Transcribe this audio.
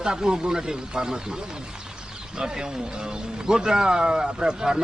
આપવું હોવું નથી ફાર્મર્સમાં. ગુડ આપણે.